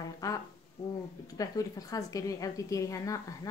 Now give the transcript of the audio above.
الطريقة، وبعثوا لي في الخاص قالوا لي عاودي ديريها هنا.